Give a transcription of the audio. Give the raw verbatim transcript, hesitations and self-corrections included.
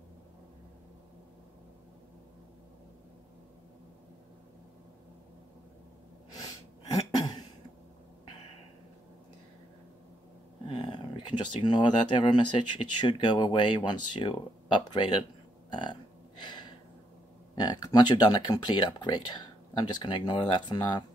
Uh, we can just ignore that error message. It should go away once you upgrade it. Uh, uh, once you've done a complete upgrade. I'm just gonna ignore that for now.